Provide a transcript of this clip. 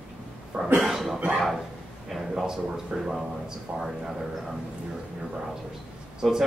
from HTML5, and it also works pretty well on Safari and other newer browsers. So let's say